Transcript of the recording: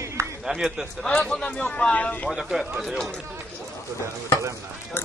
Nem jött össze, nem? Majd a következő, jó.